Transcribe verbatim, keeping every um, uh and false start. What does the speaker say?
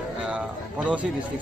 पड़ोसी डिस्ट्रिक्ट।